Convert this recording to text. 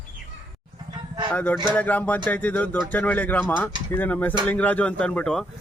ದೊಡ್ಡಬೆಲೆ ಗ್ರಾಮ ಪಂಚಾಯತಿದು ದೊಡ್ಡಚನವಳ್ಳಿ ಗ್ರಾಮ. ಇದು ನಮ್ಮ ಹೆಸರು ಲಿಂಗರಾಜು ಅಂತ ಅಂದ್ಬಿಟ್ಟು.